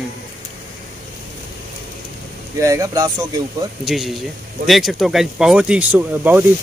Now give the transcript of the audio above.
ये आएगा ब्रासो के ऊपर। जी जी जी, देख सकते हो गाइस, बहुत ही।